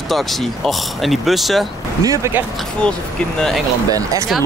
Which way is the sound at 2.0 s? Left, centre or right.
Right.